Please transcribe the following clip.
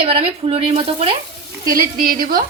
এবার আমি ফুলুরির মতো করে তেলে দিয়ে দেব।